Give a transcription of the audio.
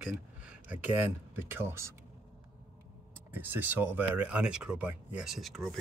Again, because it's this sort of area and it's grubby. Yes, it's grubby.